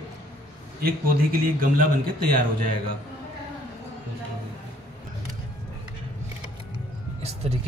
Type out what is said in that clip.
एक पौधे के लिए गमला बनके तैयार हो जाएगा। इस तरीके।